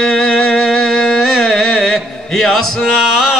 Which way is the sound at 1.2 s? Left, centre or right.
Centre.